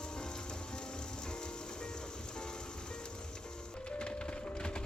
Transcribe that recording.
(no speech)